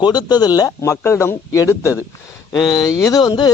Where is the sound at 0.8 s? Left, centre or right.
Left.